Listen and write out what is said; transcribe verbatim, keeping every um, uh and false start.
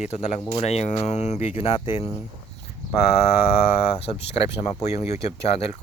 Dito na lang muna yung video natin. Pa-subscribe naman po yung YouTube channel ko.